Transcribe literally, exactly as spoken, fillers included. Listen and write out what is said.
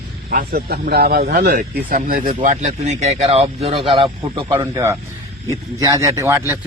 असं तांबडा आभाळ झालं की समजायचं. वाटलं तुम्ही काय करा, ऑब्झर्व करा, फोटो काढून ठेवा. इत- ज्या ज्या वाटल्यास.